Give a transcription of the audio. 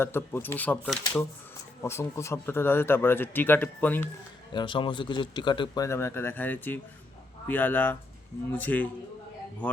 প্রচুর শব্দার্থ, অসংখ্য শব্দার্থ দেওয়া আছে। তারপরে আছে টিকা টিপ্পনি, সমস্ত কিছু টিকা টিপ্পনি, যেমন একটা দেখা যাচ্ছে পিয়ালা মুঝে।